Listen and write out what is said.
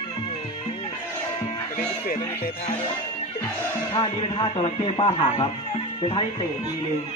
วันนี้พิเศษต้องมีเตะท่าด้วย ท่านี้เป็นท่าจระเข้ฟาดหางครับ เป็นท่าที่เตะทีนึง